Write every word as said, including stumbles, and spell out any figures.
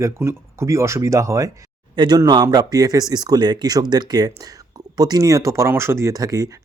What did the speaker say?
কোনো খুবই অসুবিধা হয়। এজন্য আমরা পিএফএস স্কুলে কৃষকদেরকে প্রতিনিয়ত পরামর্শ দিয়ে থাকি।